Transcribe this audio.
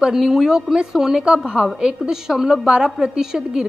पर न्यूयॉर्क में सोने का भाव 1.12% गिर।